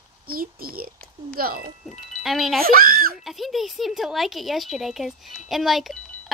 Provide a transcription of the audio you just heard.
Eat it. Go. I mean, I think they seemed to like it yesterday because in like.